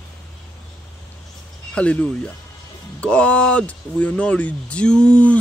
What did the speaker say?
Hallelujah. God will not reduce.